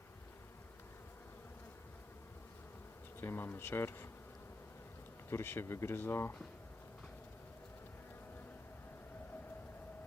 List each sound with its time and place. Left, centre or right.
3.2 s speech: left
5.3 s speech: left